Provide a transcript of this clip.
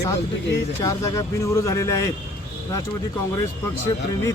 7पैकी 4 जागा बिनविरोध झालेल्या आहेत. राष्ट्रवादी काँग्रेस पक्ष प्रणित.